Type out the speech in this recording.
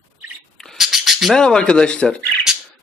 Merhaba arkadaşlar.